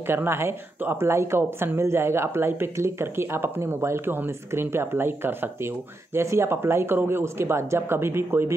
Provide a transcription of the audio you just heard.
करना है तो अप्लाई का ऑप्शन मिल जाएगा। अप्लाई पे क्लिक करके आप अपने मोबाइल के होम स्क्रीन पे अप्लाई कर सकते हो। जैसे ही आप अप्लाई करोगे उसके बाद जब कभी भी कोई भी